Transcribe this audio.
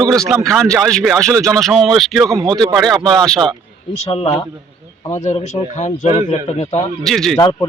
রফিকুল ইসলাম খান যে আসবে, আসলে জনসমাবেশ কিরকম হতে পারে আপনার আশা? ইনশাল্লাহ আমাদের রফিকুল ইসলাম খান জনপ্রিয় একটা নেতা। জি জি। যার।